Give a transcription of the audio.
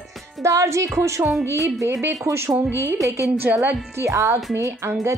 दारजी खुश होंगी, बेबे खुश होंगी, लेकिन जलग की आग में अंगद।